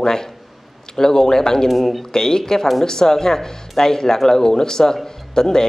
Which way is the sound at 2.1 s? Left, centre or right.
Centre.